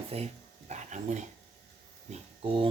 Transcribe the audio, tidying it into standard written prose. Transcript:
ใส่บาตรเอามื้อนี้ นี่โก